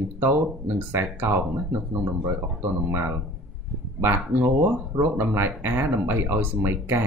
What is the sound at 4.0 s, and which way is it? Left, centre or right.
Speech, right.